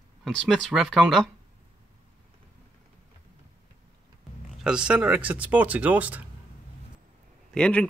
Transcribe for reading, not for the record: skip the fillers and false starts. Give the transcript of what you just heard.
And Smith's rev counter. It has a centre exit sports exhaust. The engine